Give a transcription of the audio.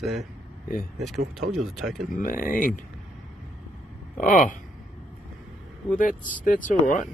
Yeah. That's cool. Told you it was a token. Man. Oh. Well, that's all right.